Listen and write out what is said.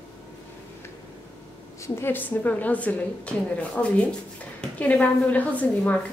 Şimdi hepsini böyle hazırlayıp kenara alayım. Gene ben böyle hazırlayayım arkadaşlar.